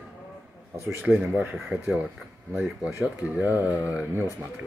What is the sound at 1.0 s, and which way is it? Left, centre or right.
Speech, centre.